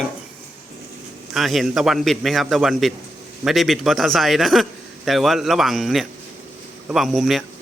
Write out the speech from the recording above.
เห็นตะวันบิดไหมครับ ตะวันบิดไม่ได้บิดมอเตอร์ไซค์นะ แต่ว่าระหว่างเนี่ย ระหว่างมุมเนี่ย